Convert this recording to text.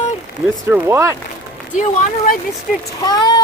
Mr. What? Do you want to ride Mr. Toad?